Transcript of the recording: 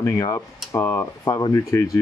Running up 500 kg.